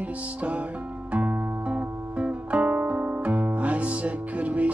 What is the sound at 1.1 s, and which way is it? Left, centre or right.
Music, right.